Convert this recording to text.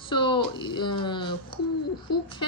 So who can